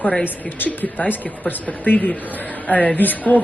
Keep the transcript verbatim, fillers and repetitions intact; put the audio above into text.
Корейських чи китайських в перспективі е, військових.